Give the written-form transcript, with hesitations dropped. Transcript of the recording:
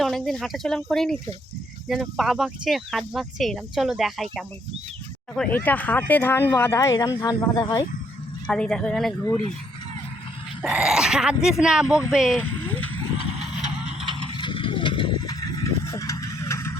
অনেকদিন হাঁটাচলা করিনি তো, যেন পা বাঁকছে হাত বাঁকছে এরম। চলো দেখাই কেমন। দেখো এটা হাতে ধান বাঁধা, এরম ধান বাঁধা হয়। আর এই দেখো এখানে ঘুড়ি, হাত দিস না বকবে।